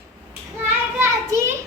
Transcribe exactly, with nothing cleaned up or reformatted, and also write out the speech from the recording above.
काय गं आजी?